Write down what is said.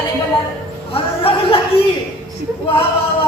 अरे रडला की. वा वा वा.